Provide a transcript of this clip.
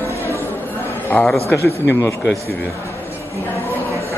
А расскажите немножко о себе.